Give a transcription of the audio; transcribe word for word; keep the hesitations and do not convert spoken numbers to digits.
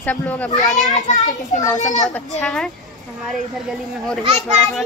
सब लोग अभी आ गए हैं छत पे क्योंकि मौसम बहुत अच्छा है। हमारे इधर गली में हो रही है थोड़ा थोड़ा।